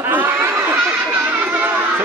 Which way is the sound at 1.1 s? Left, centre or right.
Right.